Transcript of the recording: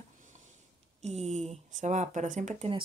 y se va, pero siempre tiene.